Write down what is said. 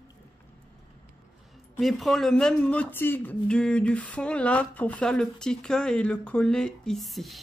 Mais prend le même motif du fond là pour faire le petit cœur et le coller ici.